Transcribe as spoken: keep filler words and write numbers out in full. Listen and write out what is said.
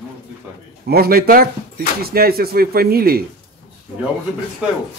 Можно и так. Можно и так? Ты стесняешься своей фамилии? Я уже представил.